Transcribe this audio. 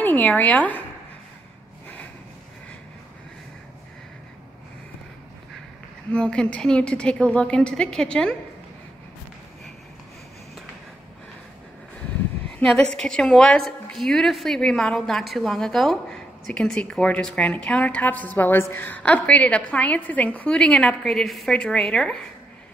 Dining area. And we'll continue to take a look into the kitchen. Now this kitchen was beautifully remodeled not too long ago. So you can see gorgeous granite countertops as well as upgraded appliances, including an upgraded refrigerator.